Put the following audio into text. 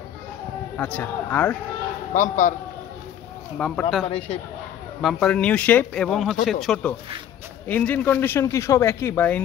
আচ্ছা, আর বাম্পার। বাম্পারটা এই shape. বাম্পারের new shape এবং হচ্ছে ছোট। ইঞ্জিন কন্ডিশন কি সব একই বা?